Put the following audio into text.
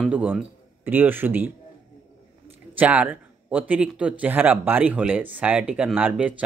বন্ধুগণ, প্রিয় সুধী, 4, অতিরিক্ত চেহারা বাড়ি হলে সায়াটিকা নার্ভে।